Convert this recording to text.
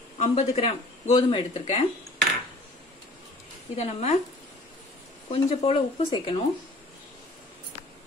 50 gram கோதுமை எடுத்திருக்கேன். இதை நம்ம கொஞ்சம் போல உப்பு சேர்க்கணும்.